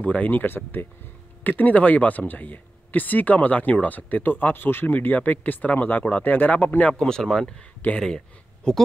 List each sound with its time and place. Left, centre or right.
0.0 s speech: left
0.3 s speech: left
6.9 s speech: centre
7.8 s speech: left
8.7 s speech: centre